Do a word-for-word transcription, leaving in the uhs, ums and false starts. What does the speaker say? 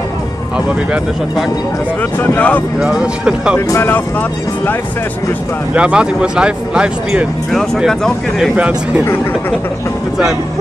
Aber wir werden das schon packen, oder? Es wird schon laufen. Ja, wird schon laufen. Bin mal auf Martins Live-Session gespannt. Ja, Martin muss live, live spielen. Ich bin auch schon Im, ganz aufgeregt. Im Fernsehen. Mit seinem